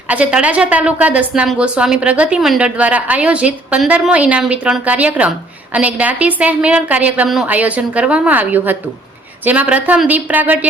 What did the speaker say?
આજે તળાજા તાલુકા દસનામ ગોસ્વામી પ્રગતિ મંડળ દ્વારા આયોજિત 15મો ઇનામ વિતરણ કાર્યક્રમ અને જ્ઞાતિ સ્નેહ મિલન કાર્યક્રમનું આયોજન કરવામાં આવ્યું હતું, જેમાં પ્રથમ દીપ પ્રાગટ્ય.